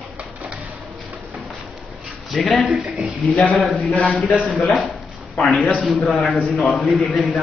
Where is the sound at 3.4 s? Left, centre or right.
Centre.